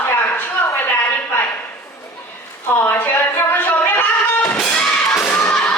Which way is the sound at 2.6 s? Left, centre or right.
Left.